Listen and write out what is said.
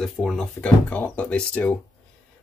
They've fallen off the go-kart, but they still